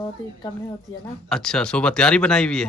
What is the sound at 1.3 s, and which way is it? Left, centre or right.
Speech, centre.